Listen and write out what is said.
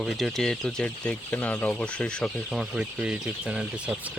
ভিডিওটি A to Z দেখবেন আর অবশ্যই শখের খামার ফরিদপুর ইউটিউব চ্যানেলটি সাবস্ক্রাইব।